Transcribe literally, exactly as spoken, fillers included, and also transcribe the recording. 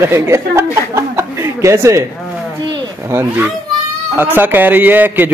रहेंगे। कैसे? जी। हाँ जी। अक्सा कह रही है कि।